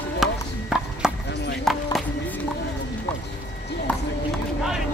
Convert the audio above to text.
The dogs? And I'm like, what do you mean, can I walk the dogs? He's like, what do you do?